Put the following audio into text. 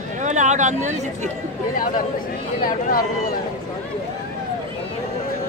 Out हान्दैन Siddhi.